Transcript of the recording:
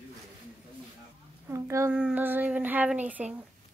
Gun doesn't even have anything.